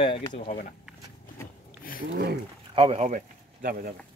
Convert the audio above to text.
কিছু হবে না, হবে হবে, যাবে যাবে।